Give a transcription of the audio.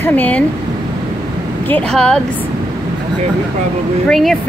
Come in, get hugs. Okay, we probably bring your